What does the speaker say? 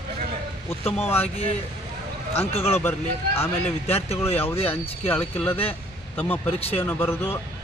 ಉತ್ತಮವಾಗಿ ಅಂಕಗಳು ಬರಲಿ, ಆಮೇಲೆ ವಿದ್ಯಾರ್ಥಿಗಳು ಯಾವುದೇ ಅಂಜಿಕೆ ಅಳಕಿಲ್ಲದೆ ತಮ್ಮ ಪರೀಕ್ಷೆಯನ್ನು ಬರೆದು.